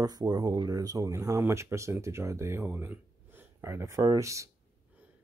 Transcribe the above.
Four holders holding. How much percentage are they holding? All right, the first.